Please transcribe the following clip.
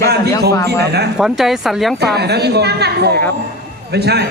บ้านพี่คมที่ไหนนะ ขวัญใจสัตว์เลี้ยงฟาร์ม ที่ไหนนะพี่คม นี่ครับ ไม่ใช่